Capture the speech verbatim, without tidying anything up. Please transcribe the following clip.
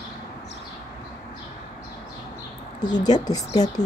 Едят и спят.